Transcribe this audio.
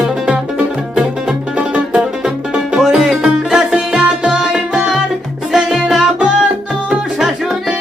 ওরে চাষিয়া দইবার সেরা বন্ধু শাশুড়ি।